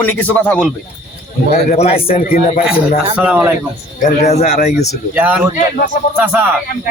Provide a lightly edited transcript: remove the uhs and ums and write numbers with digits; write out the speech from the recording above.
উনি কিছু কথা বলবে। গাড়িটা পাইছেন কিনা পাইছেন না? আসসালামু আলাইকুম। গাড়িটা যে হারাই গেছিল। এখন চাচা।